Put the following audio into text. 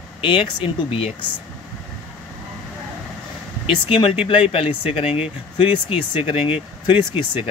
A x into b x. इसकी multiply पहले इससे करेंगे, फिर इसकी इससे करेंगे, फिर इसकी इससे।